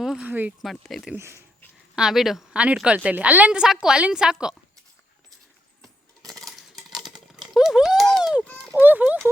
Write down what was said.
Weight ಮಾಡ್ತಾ ಇದ್ದೀನಿ. ಹಾಂ ಬಿಡು, ನಾನು ಹಿಡ್ಕೊಳ್ತಾ ಇಲ್ಲಿ. ಅಲ್ಲಿಂದ ಸಾಕು, ಅಲ್ಲಿಂದ ಸಾಕು. ಹೂಹೂ, ಊಹೂ.